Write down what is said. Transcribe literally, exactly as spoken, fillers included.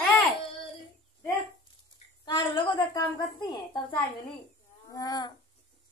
देख काड़ू लोगों देख काम करती है तब चाय मिली। हाँ।